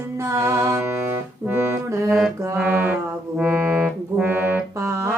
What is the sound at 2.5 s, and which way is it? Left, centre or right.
Music, right.